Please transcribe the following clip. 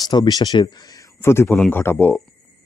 আস্থা ও বিশ্বাসের প্রতিফলন ঘটাবো।